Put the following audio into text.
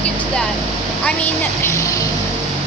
Get to that. I mean,